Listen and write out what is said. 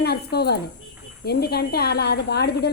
నడుచుకోవాలి. ఎందుకంటే అలా అది ఆడబిడ్డలు.